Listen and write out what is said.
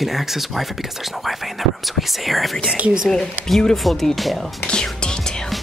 You can access Wi-Fi because there's no Wi-Fi in the room, so we sit here every day. Excuse me. Beautiful detail. Cute detail.